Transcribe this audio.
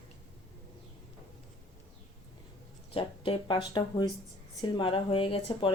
4টে 5টা হুইসেল মারা হয়ে গেছে। পরে।